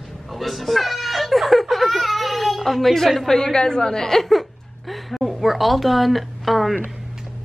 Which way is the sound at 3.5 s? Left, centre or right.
Left.